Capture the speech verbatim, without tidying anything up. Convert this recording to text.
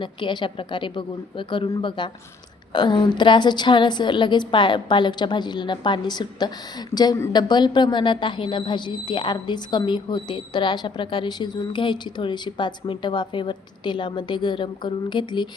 नक्की अशा प्रकारे बघून करून बघा. तर असं छान असं लगेच पा पालकच्या भाजीला ना पाणी सुटतं. जे डबल प्रमाणात आहे ना भाजी ती अर्धीच कमी होते. तर अशा प्रकारे शिजवून घ्यायची, थोडीशी पाच मिनटं वाफेवरती तेलामध्ये गरम करून घेतली.